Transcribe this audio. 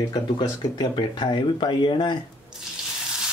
कद्दूकस कीतेआ पेठा, एह् बी पाई देना ऐ।